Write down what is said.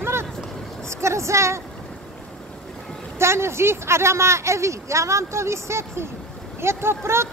Smrt skrze ten hřích Adama a Evy. Já vám to vysvětlím. Je to proto,